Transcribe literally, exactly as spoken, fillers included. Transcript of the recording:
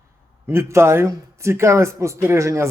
Вітаю! Цікаве спостереження.